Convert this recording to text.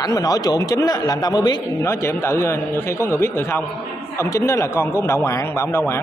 Mình hỏi chùa ông Chính á, là người ta mới biết. Nói chuyện ông Tự nhiều khi có người biết người không. Ông Chính đó là con của ông Đạo Ngoạn, và ông Đạo Ngoạn.